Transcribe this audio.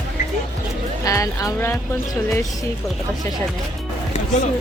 And আমরা এখন চলে এসেছি কলকাতা স্টেশনে।